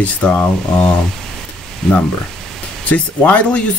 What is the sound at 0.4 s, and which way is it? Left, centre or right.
Speech, left.